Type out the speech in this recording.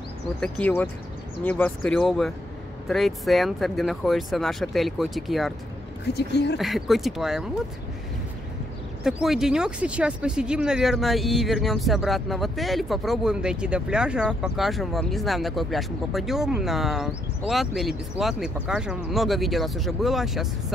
Вот такие вот небоскребы. Трейд-центр, где находится наш отель Котик Ярд. Котик Ярд. Котик. Вот такой денек сейчас. Посидим, наверное, и вернемся обратно в отель. Попробуем дойти до пляжа. Покажем вам. Не знаем, на какой пляж мы попадем. На платный или бесплатный. Покажем. Много видео у нас уже было. Сейчас.